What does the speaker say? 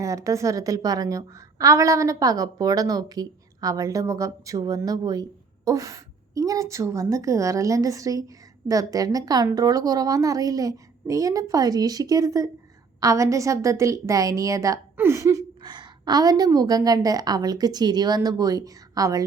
നേർത്ത സ്വരത്തിൽ പറഞ്ഞു. അവൾ അവനെ പകപ്പോടെ നോക്കി. അവളുടെ മുഖം ചുവന്നുപോയി. ഉഫ്, ഇങ്ങനെ ചുവന്ന് കേറല്ലെന്റെ ശ്രീ. ദത്തേട്ടന് കൺട്രോൾ കുറവാന്നറിയില്ലേ? നീ എന്നെ പരീക്ഷിക്കരുത്. അവന്റെ ശബ്ദത്തിൽ ദയനീയത. അവന്റെ മുഖം കണ്ട് അവൾക്ക് ചിരി വന്നു പോയി. അവളുടെ.